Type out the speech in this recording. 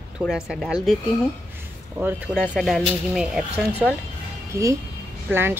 थोड़ा सा डाल देती हूँ और थोड़ा सा डालूँगी मैं एप्सम सॉल्ट कि प्लांट।